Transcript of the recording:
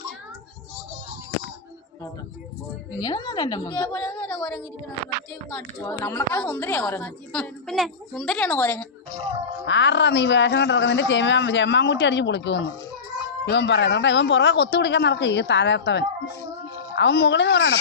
ഇങ്ങനെയൊന്നുമല്ല എന്റെ മോൻ. ഇതേപോലെ ഒന്നുമല്ല കുരങ്ങിരിക്കണത്. മറ്റേ കടിച്ചു. നമ്മളെക്കാൾ സുന്ദരിയാ കുരങ്ങ്. പിന്നെ സുന്ദരിയാണ് കുരങ്ങ്. ആറാ നീ വേഷം കണ്ടിറക്കുന്ന നിന്റെ ചെമ്മാങ്കുറ്റി അടിച്ച് പൊളിക്കുമെന്ന് ഇവൻ പറയുന്നത് കേട്ടോ. ഇവൻ പുറകെ കൊത്തു പിടിക്കാൻ നടക്കും ഈ തലത്തവൻ. അവൻ മുകളിൽ നിന്ന് പറയണം.